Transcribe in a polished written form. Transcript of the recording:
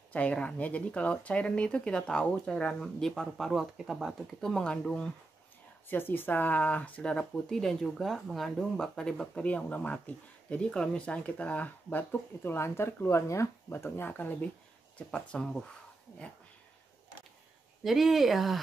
cairan ya. Jadi kalau cairan itu kita tahu cairan di paru-paru waktu kita batuk itu mengandung sisa-sisa sel darah putih dan juga mengandung bakteri-bakteri yang udah mati. Jadi kalau misalnya kita batuk itu lancar keluarnya, batuknya akan lebih cepat sembuh ya. Jadi